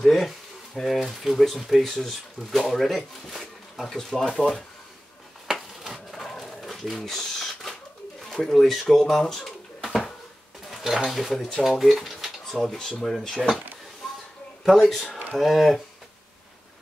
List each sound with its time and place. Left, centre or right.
0.0 s speech: centre
4.4 s speech: centre
5.5 s a sound: centre
6.2 s bird: centre
8.2 s speech: centre
9.4 s pigeon: centre
10.7 s dishes: centre
11.1 s speech: centre
14.0 s a sound: centre
14.6 s speech: centre